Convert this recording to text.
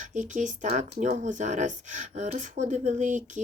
Якісь, так, в нього зараз розходи великі.